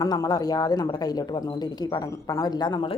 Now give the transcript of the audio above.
നമ്മളറിയാതെ നമ്മുടെ കയ്യിലോട്ട് വന്നുകൊണ്ടിരിക്കും. ഈ പണമെല്ലാം നമ്മൾ.